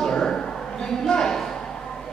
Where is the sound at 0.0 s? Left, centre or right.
Centre.